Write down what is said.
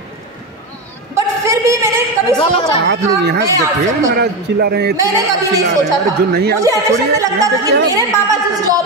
But फिर भी मैंने कभी सोचा आप लोग यहाँ देखिए, महाराज चिल्ला रहे हैं, मैंने कभी नहीं सोचा था। जो नहीं मुझे हमेशा से लगता था कि मेरे पापा जिस जॉब।